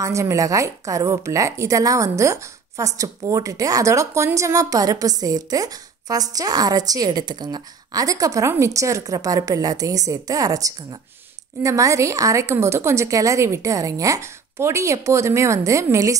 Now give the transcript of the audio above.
காஞ்ச மிளகாய், கருவேப்பிலை இதெல்லாம் வந்து ஃபஸ்ட்டு போட்டுட்டு அதோட கொஞ்சமாக பருப்பு சேர்த்து ஃபஸ்ட்டு அரைச்சி எடுத்துக்கோங்க. அதுக்கப்புறம் மிச்சம் இருக்கிற பருப்பு எல்லாத்தையும் சேர்த்து அரைச்சிக்கோங்க. இந்த மாதிரி அரைக்கும்போது கொஞ்சம் கிளறி விட்டு அரைங்க. பொடி எப்போதுமே வந்து மெலி.